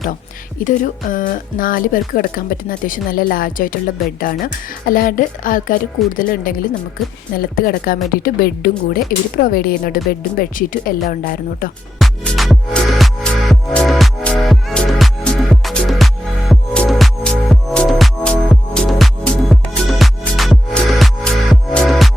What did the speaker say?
കേട്ടോ. ഇതൊരു 4 പേർക്ക് കിടക്കാൻ പറ്റുന്ന അത്യാവശ്യം നല്ല ലാർജായിട്ടുള്ള ബെഡാണ്. അല്ലാണ്ട് ആൾക്കാർ കൂടുതലുണ്ടെങ്കിൽ നമുക്ക് നിലത്ത് കിടക്കാൻ വേണ്ടിയിട്ട് ബെഡും കൂടെ ഇവർ പ്രൊവൈഡ് ചെയ്യുന്നുണ്ട്. ബെഡും ബെഡ്ഷീറ്റും എല്ലാം ഉണ്ടായിരുന്നു കേട്ടോ.